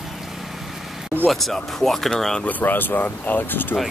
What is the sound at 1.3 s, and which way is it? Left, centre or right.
Speech, centre.